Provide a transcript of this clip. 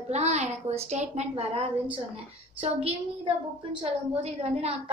எனக்கு ஒரு ஸ்டேட்மெண்ட் வராதுன்னு சொன்னேன். So give me the புக்குன்னு சொல்லும்போது இது வந்து நான்.